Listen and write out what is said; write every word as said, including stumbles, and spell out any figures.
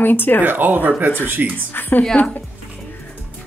Me too. Yeah, all of our pets are cheese. Yeah.